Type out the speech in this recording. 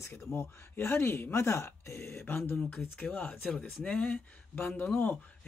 けども、やはりまだ、バンドの受付はゼロですね。バンドの、